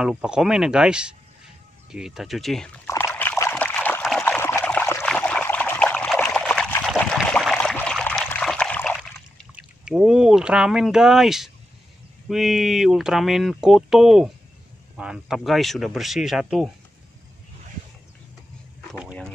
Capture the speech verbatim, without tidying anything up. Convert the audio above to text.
Lupa komen ya guys. Kita cuci. Uh, Ultraman guys. Wih, Ultraman Koto. Mantap guys, sudah bersih satu. Tuh yang